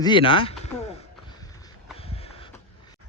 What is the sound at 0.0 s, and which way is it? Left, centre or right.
Bird, centre.